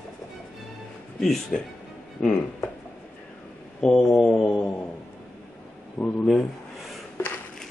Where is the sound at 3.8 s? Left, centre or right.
Centre.